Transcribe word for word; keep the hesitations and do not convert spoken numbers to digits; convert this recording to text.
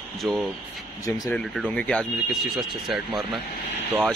जो जिम से रिलेटेड होंगे कि आज मुझे किस चीज़ का सेट मारना है। तो आज।